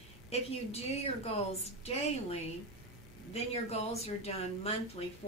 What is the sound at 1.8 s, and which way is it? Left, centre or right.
A woman's voice, centre.